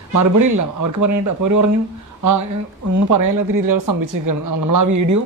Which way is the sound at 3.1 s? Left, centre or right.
Right.